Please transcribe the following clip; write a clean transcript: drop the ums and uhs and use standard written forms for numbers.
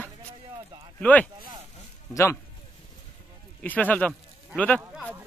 लु है jump, special jump लु त।